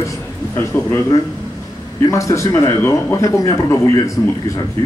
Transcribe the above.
Ευχαριστώ, Πρόεδρε. Είμαστε σήμερα εδώ όχι από μια πρωτοβουλία της Δημοτικής Αρχής,